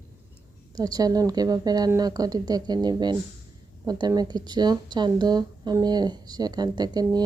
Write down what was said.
তো চলুন কীভাবে রান্না করি দেখে নেবেন। প্রথমে কিছু চান্দু আমি সেখান থেকে নিয়ে।